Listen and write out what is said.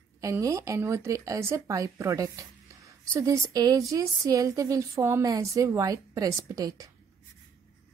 NaNO3 as a byproduct. So this AgCl3 will form as a white precipitate.